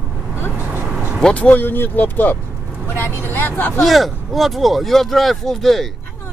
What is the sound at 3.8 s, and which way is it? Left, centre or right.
Speech, centre.